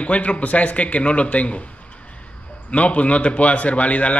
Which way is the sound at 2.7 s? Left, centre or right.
Left.